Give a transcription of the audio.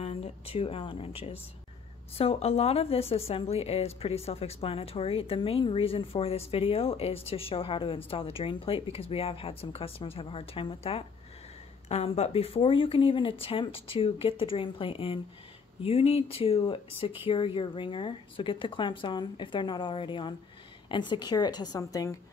And two Allen wrenches. So a lot of this assembly is pretty self-explanatory. The main reason for this video is to show how to install the drainplate because we have had some customers have a hard time with that. But before you can even attempt to get the drainplate in, you need to secure your wringer. So get the clamps on if they're not already on and secure it to something.